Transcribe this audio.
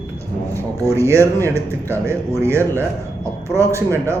இப்போ ஒரு இயர்னு எடுத்துக்கிட்டாலே ஒரு இயரில் அப்ராக்சிமேட்டாக.